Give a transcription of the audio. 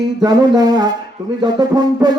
জানো না, তুমি যতক্ষণ।